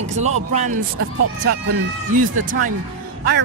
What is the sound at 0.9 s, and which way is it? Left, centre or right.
Speech, right.